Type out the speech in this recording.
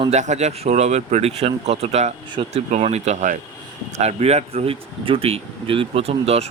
দেখা যাক সৌরভের প্রেডিকশন কতটা সত্যি প্রমাণিত হয়। আর বিরাট রোহিত জুটি যদি প্রথম 10।